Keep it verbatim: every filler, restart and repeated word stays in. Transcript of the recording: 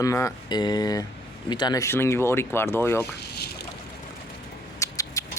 Sonra ee, bir tane şunun gibi orik vardı, o yok.